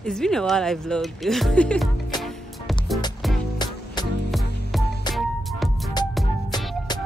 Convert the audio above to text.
It's been a while I vlogged.